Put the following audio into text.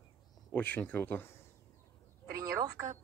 Очень круто. Тренировка.